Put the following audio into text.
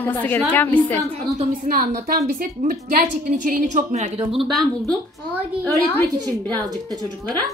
Olması gereken bir set. İnsan anatomisini anlatan bir set. Gerçekten içeriğini çok merak ediyorum. Bunu ben buldum. Öğretmek için birazcık da çocuklara.